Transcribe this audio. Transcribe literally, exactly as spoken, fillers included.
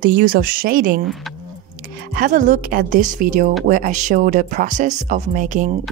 The use of shading. Have a look at this video where I show the process of making.